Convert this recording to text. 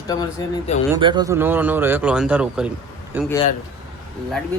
Customer છે નહીં તે હું બેઠો છું નવરો નવરો એકલો અંધારું કરીને, કેમ કે યાર લાઇટ બિલ.